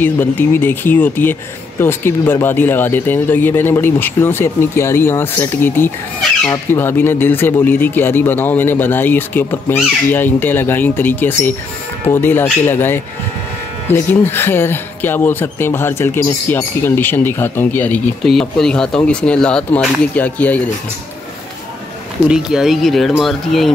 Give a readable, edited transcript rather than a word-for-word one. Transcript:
चीज़ बनती हुई देखी हुई होती है तो उसकी भी बर्बादी लगा देते हैं। तो ये मैंने बड़ी मुश्किलों से अपनी क्यारी यहाँ सेट की थी। आपकी भाभी ने दिल से बोली थी क्यारी बनाओ, मैंने बनाई, उसके ऊपर पेंट किया, ईंटें लगाई तरीके से, पौधे ला के लगाए। लेकिन खैर क्या बोल सकते हैं, बाहर चल के मैं इसकी आपकी कंडीशन दिखाता हूँ क्यारी की। तो ये आपको दिखाता हूँ किसी ने लात मारी है, क्या किया, ये देखें पूरी क्यारी की रेड़ मार दी है।